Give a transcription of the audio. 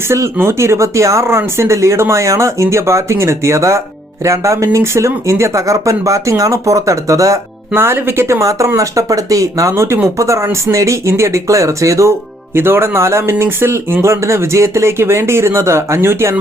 126 റൺസിന്റെ ലീഡുമായാണ് India ബാറ്റിംഗിനെത്തിയത്. രണ്ടാം ഇന്നിംഗ്സിലും India തകർപ്പൻ batting ആണ് പുറത്തെടുത്തത്. 4 വിക്കറ്റ് മാത്രം നഷ്ടപ്പെടുത്തി 430 റൺസ് നേടി ഇന്ത്യ ഡിക്ലെയർ ചെയ്തു. ഇതോടെ നാലാം ഇന്നിംഗ്സിൽ ഇംഗ്ലണ്ടിന് വിജയത്തിലേക്ക് വേണ്ടിയിരുന്നത് 550.